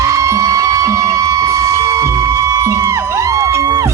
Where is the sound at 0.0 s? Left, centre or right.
Right.